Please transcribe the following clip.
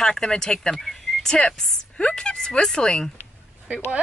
Pack them and take them. Tips. Who keeps whistling? Wait, what?